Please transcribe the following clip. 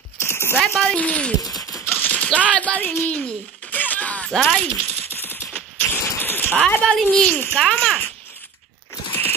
Sai, Balenini. Sai, Balenini. Sai. Ai, Balenini, calma.